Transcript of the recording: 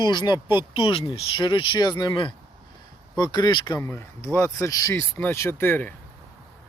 Потужна потужність з широчезними покришками 26 на 4.